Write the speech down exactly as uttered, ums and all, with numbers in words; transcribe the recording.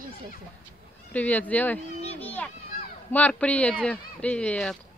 Привет сделай. Привет. Марк, привет сделай. Привет.